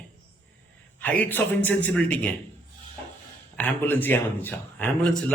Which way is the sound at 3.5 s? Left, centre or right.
Centre.